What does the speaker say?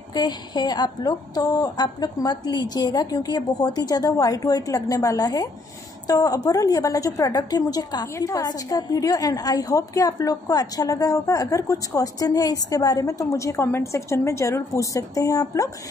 के है आप लोग तो आप लोग मत लीजिएगा, क्योंकि ये बहुत ही ज़्यादा वाइट वाइट लगने वाला है। तो ओवरऑल ये वाला जो प्रोडक्ट है मुझे काफ़ी पसंद आज का video and I hope कि आप लोग को अच्छा लगा होगा। अगर कुछ क्वेश्चन है इसके बारे में तो मुझे कमेंट सेक्शन में ज़रूर पूछ सकते हैं आप लोग।